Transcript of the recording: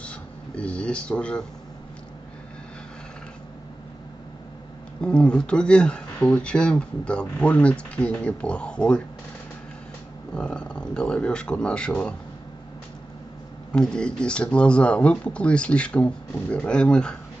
И здесь тоже. В итоге получаем довольно-таки неплохой головешку нашего медведя. Если глаза выпуклые слишком, убираем их.